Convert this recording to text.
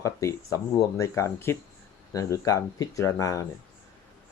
คติสำรวมในการคิดนะหรือการพิจารณาเนี่ย